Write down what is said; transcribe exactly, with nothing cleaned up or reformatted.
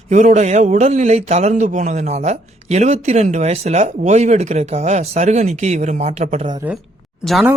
இவருடைய உடல்நிலை தளர்ந்து போனதுனால எழுபத்தி ரெண்டு வயசுல ஓய்வு எடுக்கிறதுக்காக சருகணிக்கு இவர் மாற்றப்படுறாரு. ஜனவரி.